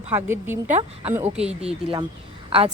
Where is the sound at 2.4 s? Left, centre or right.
Right.